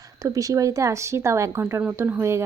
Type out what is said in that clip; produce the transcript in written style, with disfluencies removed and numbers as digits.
তো পিসি বাড়িতে আসছি তাও 1 ঘন্টার মতন হয়ে গেল।